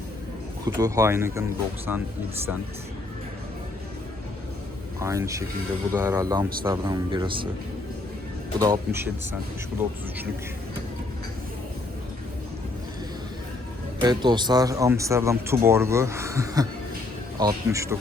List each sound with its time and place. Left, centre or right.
0.6 s speech: centre
4.9 s speech: centre
8.5 s speech: centre
14.0 s speech: centre